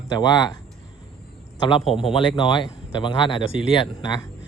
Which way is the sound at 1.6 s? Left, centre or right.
Left.